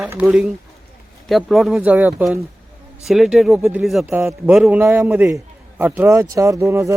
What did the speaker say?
Loading त्या प्लॉटमध्ये जाऊया आपण. सिलेक्टेड रोपं दिली जातात. भर उन्हाळ्यामध्ये 18/4/2000.